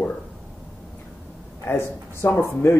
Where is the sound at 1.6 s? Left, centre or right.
Left.